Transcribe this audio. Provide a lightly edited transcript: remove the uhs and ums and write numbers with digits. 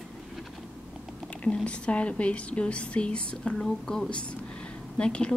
And then sideways you see logos, Nike.